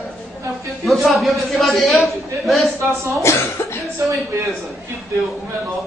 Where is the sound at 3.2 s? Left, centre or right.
Left.